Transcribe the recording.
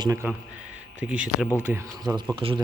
Такі ще три болти. Зараз покажу, де.